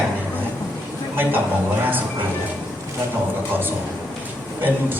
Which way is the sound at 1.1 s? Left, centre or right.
Right.